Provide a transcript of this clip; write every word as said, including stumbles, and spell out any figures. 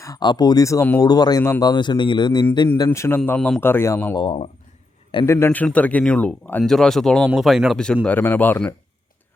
ആ പോലീസ് നമ്മളോട് പറയുന്നത് എന്താണെന്ന് വെച്ചിട്ടുണ്ടെങ്കിൽ, നിന്റെ ഇൻറ്റൻഷൻ എന്താണെന്ന് നമുക്കറിയാമെന്നുള്ളതാണ്. എന്റെ ഇൻറ്റൻഷൻ ഇത്രയ്ക്ക് തന്നെയുള്ളൂ. അഞ്ച് പ്രാവശ്യത്തോളം നമ്മൾ ഫൈൻ അടപ്പിച്ചിട്ടുണ്ട് അരമന ബാറിന്.